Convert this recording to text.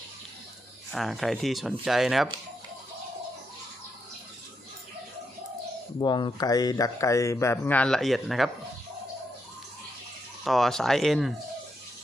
ใครที่สนใจนะครับ บ่วงไก่ดักไก่แบบงานละเอียดนะครับ ต่อสายเอ็น